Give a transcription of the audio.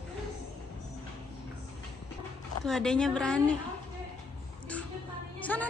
Tuh adanya berani. Sana.